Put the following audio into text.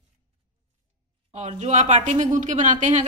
और जो आप आटे में गूंथ के बनाते हैं, अगर